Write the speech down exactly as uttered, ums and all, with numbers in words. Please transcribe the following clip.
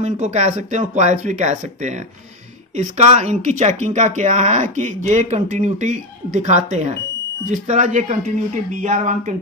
इनको कह सकते हैं और कॉइल्स भी कह सकते हैं। इसका इनकी चेकिंग का क्या है कि ये कंटिन्यूटी दिखाते हैं। जिस तरह ये continuity B are one.